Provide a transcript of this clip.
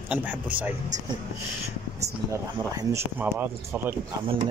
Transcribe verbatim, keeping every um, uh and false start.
أنا بحب بورسعيد. بسم الله الرحمن الرحيم. نشوف مع بعض، نتفرج عملنا.